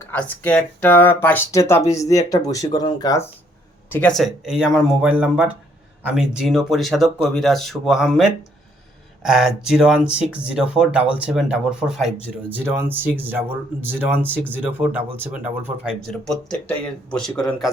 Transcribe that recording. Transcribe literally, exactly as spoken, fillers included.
আজকে একটা বাইশটা তাবিজ দিয়ে একটা বশীকরণ কাজ, ঠিক আছে? এই আমার মোবাইল নাম্বার। আমি জিন ও পরিসাধক কবিরাজ শুভ Ahmed, zero one six zero four double seven double four five zero, zero one six double zero one six zero four double seven double four five zero. প্রত্যেকটাই বশীকরণ কাজ।